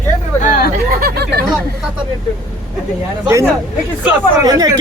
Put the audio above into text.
ಎಂಜ.